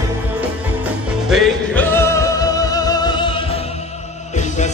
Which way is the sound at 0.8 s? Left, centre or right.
Centre.